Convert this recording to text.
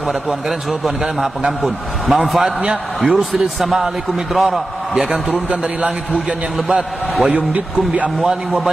Kepada Tuhan kalian, sesungguhnya Tuhan kalian Maha Pengampun. Manfaatnya, yursilis sama alaikum midrara, dia akan turunkan dari langit hujan yang lebat, wa yumdidkum bi amwalin wa.